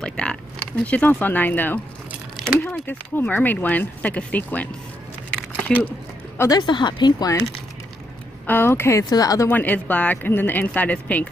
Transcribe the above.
Like that. And she's also 9 though. Then we have like this cool mermaid one. It's like a sequins. Cute. Oh, there's the hot pink one. Oh, okay, so the other one is black and then the inside is pink.